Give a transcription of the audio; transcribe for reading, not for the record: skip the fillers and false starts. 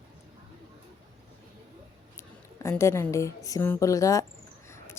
అంతేనండి, సింపుల్గా.